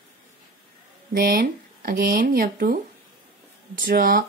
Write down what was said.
Then again you have to draw